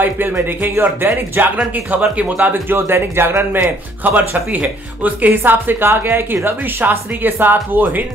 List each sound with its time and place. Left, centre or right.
0.5 s speech: right
2.4 s speech: right